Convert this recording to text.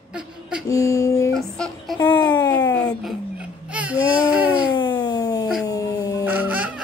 Ears, head. Yay!